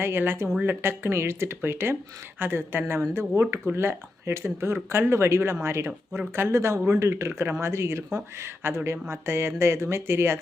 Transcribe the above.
எல்லாத்தையும் உள்ளே டக்குன்னு இழுத்துட்டு போயிட்டு அது தன்னை வந்து ஓட்டுக்குள்ளே எடுத்துன்னு போய் ஒரு கல் வடிவில் மாறிடும். ஒரு கல் தான் உருண்டுக்கிட்டு இருக்கிற மாதிரி இருக்கும். அதோடைய மற்ற எந்த எதுவுமே தெரியாது.